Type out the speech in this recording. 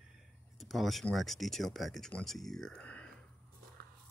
The polish and wax detail package once a year.